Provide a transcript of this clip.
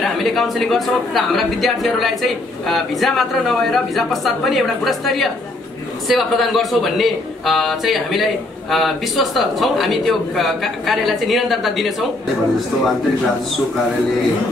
हामीले काउन्सिलिङ गर्छौँ र हाम्रा विद्यार्थीहरूलाई चाहिँ भिजा मात्र नभएर भिजा पश्चात पनि एउटा गुणस्तरीय सेवा प्रदान गर्छौँ भन्ने चाहिँ हामीलाई विश्वस्त छौँ। हामी त्यो कार्यलाई चाहिँ निरन्तरता दिनेछौँ। भने जस्तो आन्तरिक राजस्व कार्यालय।